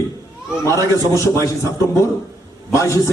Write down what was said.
ও মারা গেছে অবশ্য 22শে সেপ্টেম্বর, 22শে।